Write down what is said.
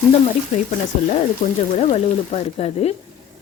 இந்த மாதிரி ஃப்ரை பண்ண சொல்ல அது கொஞ்சம் கூட வலுவலுப்பாக இருக்காது.